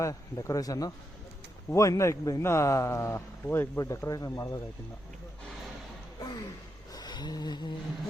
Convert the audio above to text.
Decoration. ಹೂವು ಇನ್ನೂ ಹೂವು ಇಕ್ಬಿಟ್ಟು ಡೆಕೋರೇಷನ್ ಮಾಡ್ಬೇಕಾಯ್ತು ಇನ್ನು.